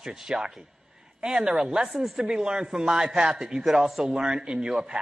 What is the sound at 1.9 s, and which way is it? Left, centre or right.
Speech, centre.